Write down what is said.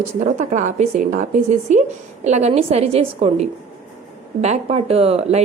వచ్చిన తర్వాత అక్కడ ఆపేసేయండి. ఆపేసేసి ఇలాగన్నీ సరి చేసుకోండి. Back part.